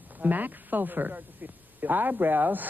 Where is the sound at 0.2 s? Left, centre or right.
Right.